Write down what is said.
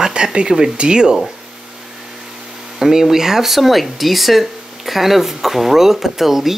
Not that big of a deal. I mean, we have some like decent kind of growth, but the